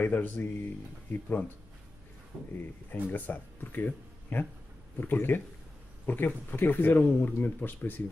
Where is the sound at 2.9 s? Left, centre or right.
Left.